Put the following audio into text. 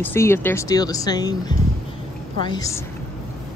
See if they're still the same price.